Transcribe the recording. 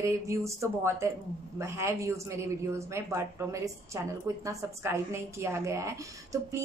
Views तो बहुत है व्यूज़ मेरे वीडियोस में, बट मेरे चैनल को इतना सब्सक्राइब नहीं किया गया है, तो प्लीज़।